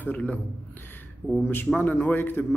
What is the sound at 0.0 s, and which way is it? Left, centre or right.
Speech, left.